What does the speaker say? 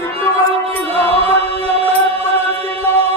ఇటువంటి లావణ్యమేర్పరచిన.